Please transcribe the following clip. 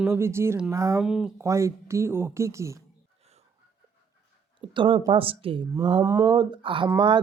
নবীজির নাম কয়টি ও কি কি? উত্তর হবে পাঁচটি: মোহাম্মদ, আহমাদ।